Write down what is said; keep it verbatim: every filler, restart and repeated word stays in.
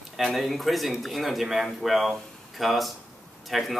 And the increasing inner demand will cause technology.